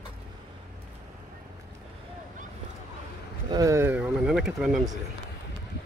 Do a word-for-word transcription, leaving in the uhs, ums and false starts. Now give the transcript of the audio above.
ايوا من هنا كتبان مزيان.